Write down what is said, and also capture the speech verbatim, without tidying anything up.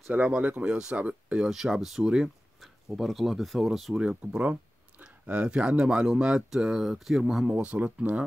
السلام عليكم أيها الشعب أيها الشعب السوري، وبارك الله بالثورة السورية الكبرى. آه، في عنا معلومات آه، كتير مهمة وصلتنا.